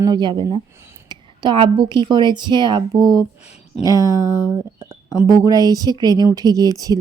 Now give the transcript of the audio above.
যাবে না। তো আব্বু কি করেছে, আব্বু বগুড়ায় এসে ট্রেনে উঠে গিয়েছিল।